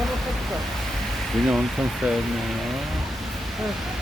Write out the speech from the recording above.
눈이 엄청 쌓였네요.